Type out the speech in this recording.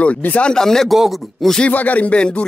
Bisaan dhabne googdu nu siifa gar hin been duri.